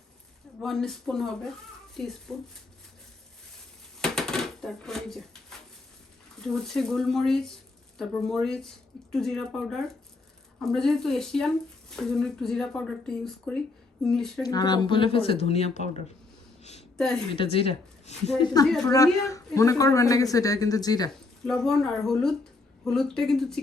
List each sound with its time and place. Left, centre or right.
0.6 s speech: centre
4.0 s a sound: centre
6.4 s speech: centre
14.4 s speech: centre
17.0 s speech: centre
17.3 s speech: centre
21.4 s speech: centre